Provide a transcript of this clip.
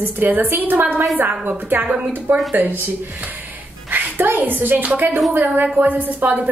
Estrias assim e tomado mais água, porque a água é muito importante. Então é isso, gente. Qualquer dúvida, qualquer coisa, vocês podem